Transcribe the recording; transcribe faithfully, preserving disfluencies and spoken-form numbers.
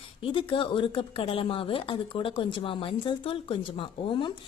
இதுக்கு ஒரு கப் கடலை மாவு, அது கூட கொஞ்சமாக மஞ்சள் தூள், கொஞ்சமாக ஓமம்.